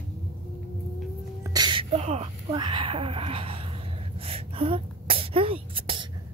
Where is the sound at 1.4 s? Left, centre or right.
Centre.